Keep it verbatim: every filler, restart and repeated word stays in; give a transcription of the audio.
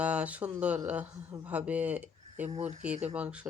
সুন্দরভাবে এই মুরগির মাংস।